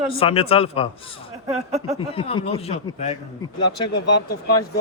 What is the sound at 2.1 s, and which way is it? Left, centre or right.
A man's voice, centre.